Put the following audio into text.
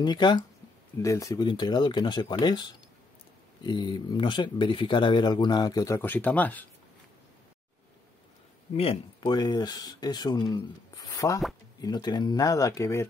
Técnica del circuito integrado, que no sé cuál es, y no sé, verificar a ver alguna que otra cosita más. Bien, pues es un FA y no tiene nada que ver.